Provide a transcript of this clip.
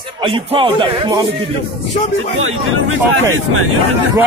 Are you proud that Muhammad did this? Show me what you didn't read Okay. Hadith, man.